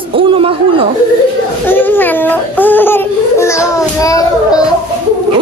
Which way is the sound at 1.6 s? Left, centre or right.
Centre.